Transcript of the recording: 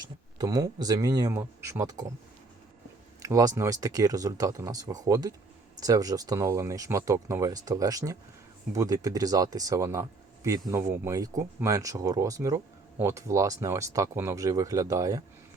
Тому замінюємо шматком. Власне, ось такий результат у нас виходить. Це вже встановлений шматок нової столешні. Буде підрізатися вона під нову мийку меншого розміру. От, власне, ось так воно вже виглядає.